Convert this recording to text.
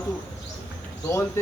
2 ते.